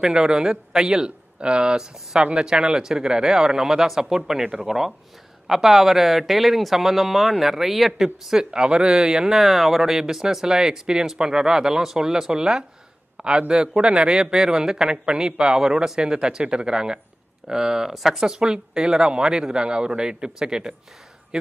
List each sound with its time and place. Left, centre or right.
0.0 s a man's voice: centre
9.3 s a man's voice: centre
18.2 s a man's voice: centre